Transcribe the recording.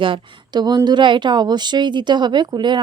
তো বন্ধুরা, এটা অবশ্যই দিতে হবে কুলের।